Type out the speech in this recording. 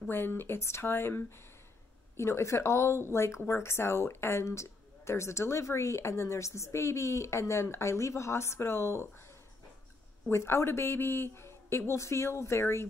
When it's time, you know, if it all like works out and there's a delivery and then there's this baby and then I leave a hospital without a baby, it will feel very